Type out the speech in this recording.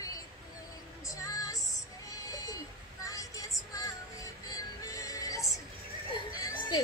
Just say like it's what we've been missing.